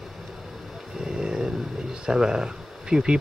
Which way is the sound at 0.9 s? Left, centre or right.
Centre.